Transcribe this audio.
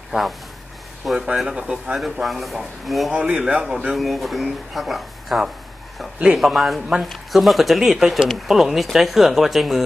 ครับ โตยไปแล้วก็ตบท้ายด้วยฟาง แล้วก็งัวเฮารีดแล้วก็เดี๋ยวงัวก็ตึงพักละ ครับ ครับ รีดประมาณ คือมันก็จะรีดไปจ๋น ป้อหลวงนี่ใจ๊เครื่องก็ว่าใจ๊มื